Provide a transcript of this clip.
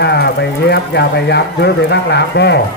ไปเยียบอย่าไปย้ำอยู่ที่ข้างหลังพ่อ